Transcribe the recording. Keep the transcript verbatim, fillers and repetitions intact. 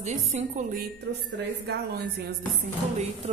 De cinco litros, três galõezinhos de cinco litros.